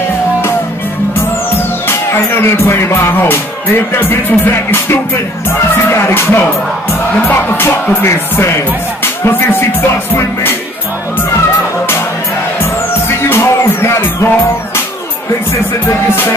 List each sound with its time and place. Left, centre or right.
1.9 s music: left
13.2 s music: left